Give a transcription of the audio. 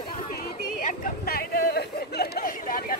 Thì ăn cơm này được.